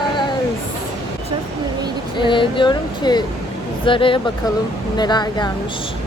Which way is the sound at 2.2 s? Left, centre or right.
Centre.